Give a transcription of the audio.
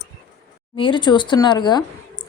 మీరు చూస్తున్నారుగా.